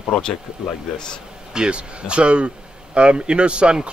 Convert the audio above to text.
Project like this? Yes. So InnoSun